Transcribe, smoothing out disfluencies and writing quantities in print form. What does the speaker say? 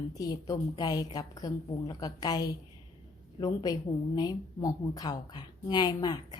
ที่ต้มไก่กับเครื่องปรุงแล้วก็ไก่ ลงไปหุงในหม้อหุงข้าวค่ะ ง่ายมากค่ะ